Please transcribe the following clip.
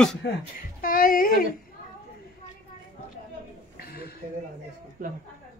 हाय।